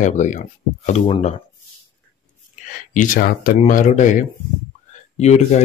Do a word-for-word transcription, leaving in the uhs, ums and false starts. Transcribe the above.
ദേവതയാണ്. അതുകൊണ്ടാണ് ഈ ചാത്തന്മാരുടെ ഈ ഒരു കാര്യം.